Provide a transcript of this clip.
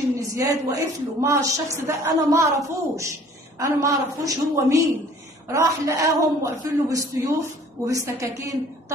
ان زياد واقف له مع الشخص ده، أنا ما اعرفوش هو مين. راح لقاهم واقفين له بالسيوف وبالسكاكين.